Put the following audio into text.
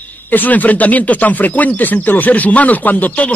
Esos enfrentamientos tan frecuentes entre los seres humanos cuando todo